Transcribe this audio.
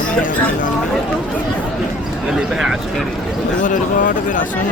അതുപോലെ ഒരുപാട് പേര് അസുഖം.